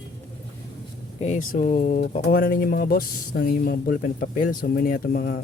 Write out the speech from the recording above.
Okay, so pakuha na ninyo mga boss ng inyong mga ballpen papel. So muna ato mga.